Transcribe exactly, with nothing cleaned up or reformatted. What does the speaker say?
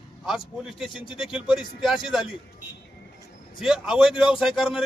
आज पोलीस स्टेशनची देखील परिस्थिती अशी झाली, जे अवैध व्यवसाय करणारे.